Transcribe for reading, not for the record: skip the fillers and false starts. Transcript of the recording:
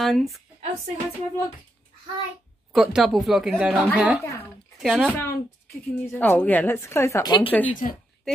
I'll say hi to my vlog. Hi. Got double vlogging going on here. Tiana? She found cooking utensils. Oh yeah, let's close that one. Cooking utensils.